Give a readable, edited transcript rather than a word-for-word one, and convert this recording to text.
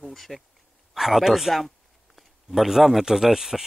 Уши. А то Бальзам. Бальзам, это значит,